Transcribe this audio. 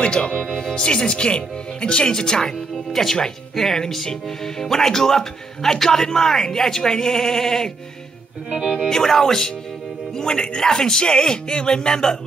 We go. Seasons came and changed the time. That's right. Yeah, let me see. When I grew up, I called it mine. That's right. Yeah. He would always, when laugh and say, remember.